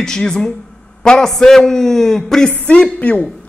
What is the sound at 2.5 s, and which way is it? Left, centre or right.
Speech, left.